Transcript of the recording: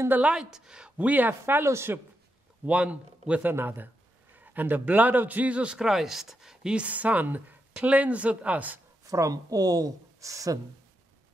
In the light, we have fellowship one with another. And the blood of Jesus Christ, his Son, cleanseth us from all sin.